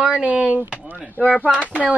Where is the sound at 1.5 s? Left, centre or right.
Right.